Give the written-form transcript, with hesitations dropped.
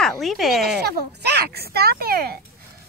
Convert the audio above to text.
Leave it. Shovel. Zach, stop it.